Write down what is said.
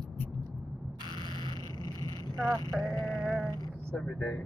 Traffic every day.